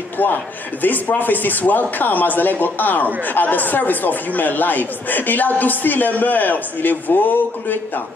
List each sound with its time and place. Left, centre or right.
0.2 s speech: left